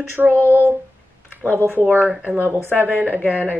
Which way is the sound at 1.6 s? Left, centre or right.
Right.